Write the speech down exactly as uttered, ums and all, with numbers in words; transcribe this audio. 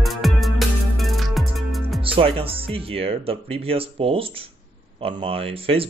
So I can see here the previous post on my Facebook.